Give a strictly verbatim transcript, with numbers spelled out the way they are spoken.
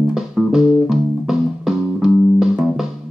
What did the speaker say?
(no speech)